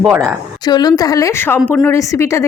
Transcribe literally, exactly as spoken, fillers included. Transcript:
বড়া। চলুন তাহলে সম্পূর্ণ রেসিপিটা।